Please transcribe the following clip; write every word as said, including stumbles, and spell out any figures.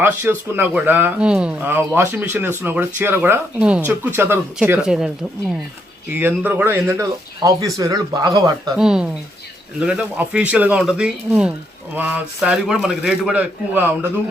Wash చేసుకున్నా కూడా, washing machine వేసుకున్నా కూడా చీర కూడా చెక్కు చెదరదు. చెక్కు చీర చెదరదు. ఉమ్. ఈ అందరూ కూడా ఏంటంటే ఆఫీస్ వేర్ వాళ్ళు బాగా వాడతారు. ఉమ్. ఎందుకంటే అఫీషియల్ గా ఉంటది. శారీ కూడా మనకి రేటు కూడా ఎక్కువగా ఉండదు.